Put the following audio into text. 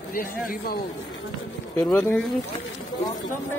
520 болду. Бербедиңизби?